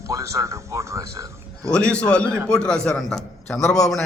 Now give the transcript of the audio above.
Police వాళ్ళు report రాశారు. Police వాళ్ళు రిపోర్ట్ రాశారంట చంద్రబాబు నాయుడు.